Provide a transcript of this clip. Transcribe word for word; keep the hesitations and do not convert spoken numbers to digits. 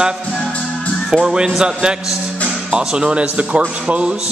Left. Four winds up next, also known as the corpse pose.